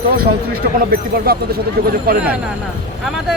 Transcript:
তো সংশ্লিষ্ট কোনো ব্যক্তিবর্গ আপনাদের সাথে যোগাযোগ করে না? না না, আমাদের।